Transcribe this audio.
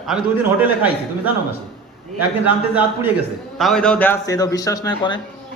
আমি দুদিন হোটেলে খাইছি, তুমি জানো মাসি, একদিন রাঁধতে যে হাত পুড়িয়ে গেছে, তাও এই দাও দেখাচ্ছে, এই দাও বিশ্বাস নয় করে।